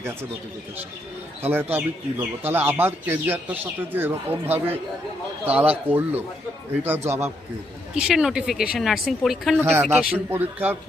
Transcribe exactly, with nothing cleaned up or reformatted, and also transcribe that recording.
গেছে নোটিফিকেশন। তাহলে এটা আমি কি বলবো? তাহলে আমার কেরিয়ারটার সাথে যে এরকম ভাবে তারা করলো, এইটার জবাব কে? কিসের নোটিফিকেশন? নার্সিং পরীক্ষার নোটিফিকেশন? হ্যাঁ, নার্সিং পরীক্ষার।